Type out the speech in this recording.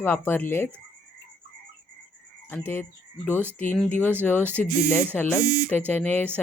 वापरलेत आणि ते डोस 3 दिवस व्यवस्थित दिले आहे सलग. त्याच्याने.